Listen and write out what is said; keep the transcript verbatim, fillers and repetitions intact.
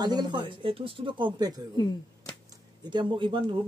আজিকালি এইটো studio compact হৈ গ'ল। এতিয়া মোক ইমান ৰুম।